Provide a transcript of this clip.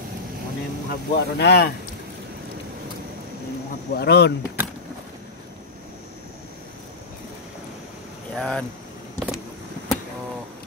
Ano yung habwa ron ha? Ano yung habwa ron? Yan. Oh.